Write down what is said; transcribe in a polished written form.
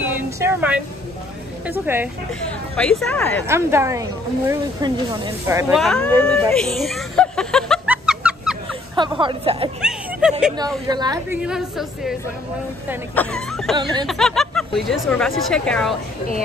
Never mind. It's okay. Why are you sad? I'm dying. I'm literally cringing on the inside. Like, I'm literally about to have a heart attack. Like, no, you're laughing and I'm so serious. Like, I'm literally panicking on the inside. We just were about to check out.